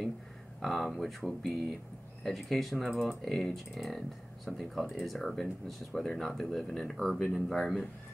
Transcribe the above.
Which will be education level, age, and something called is urban. It's just whether or not they live in an urban environment.